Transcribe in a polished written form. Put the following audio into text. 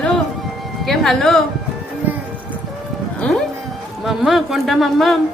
কে ভালো? মাম্মা, কোনটা মাম্মা?